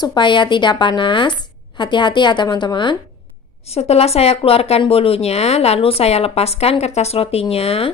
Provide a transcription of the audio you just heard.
Supaya tidak panas. Hati-hati ya teman-teman. Setelah saya keluarkan bolunya, lalu saya lepaskan kertas rotinya.